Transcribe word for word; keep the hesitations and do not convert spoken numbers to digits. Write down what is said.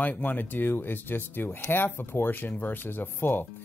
Might want to do is just do half a portion versus a full.